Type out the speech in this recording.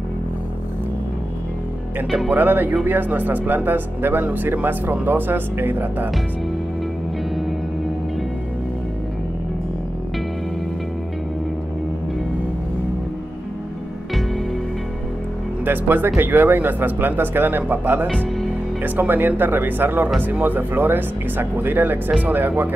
En temporada de lluvias, nuestras plantas deben lucir más frondosas e hidratadas. Después de que llueve y nuestras plantas quedan empapadas, es conveniente revisar los racimos de flores y sacudir el exceso de agua que